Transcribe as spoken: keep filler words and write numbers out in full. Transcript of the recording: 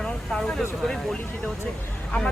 তার উদ্দেশ্য করে বলি, সেটা হচ্ছে।